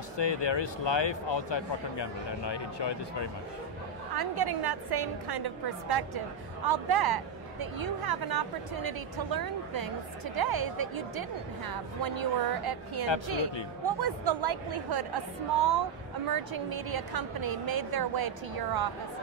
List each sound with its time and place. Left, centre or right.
0.2 s speech: left
4.1 s a woman's voice: right
12.0 s a woman's voice: right
16.9 s a woman's voice: right